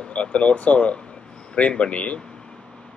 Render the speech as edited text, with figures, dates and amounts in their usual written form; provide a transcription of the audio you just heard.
அத்தனை வருஷம் ட்ரெயின் பண்ணி.